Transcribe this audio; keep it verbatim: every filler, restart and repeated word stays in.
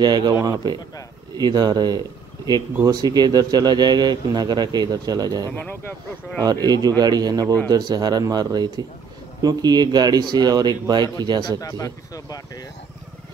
जाएगा वहाँ पे, इधर एक घोसी के इधर चला जाएगा, एक नगरा के इधर चला जाएगा। और ये जो गाड़ी है ना वो उधर से हॉर्न मार रही थी, क्योंकि एक गाड़ी से और एक बाइक ही जा सकती है।